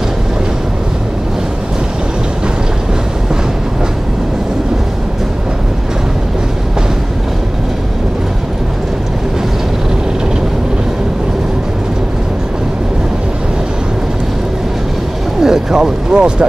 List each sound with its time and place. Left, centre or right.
15.4 s vehicle: centre